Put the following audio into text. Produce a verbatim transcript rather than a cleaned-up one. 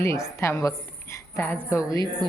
थांब बघते. तर आज गौरी.